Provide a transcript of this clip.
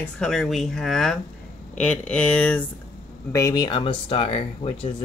Next color we have, it is Baby I'm a Star, which is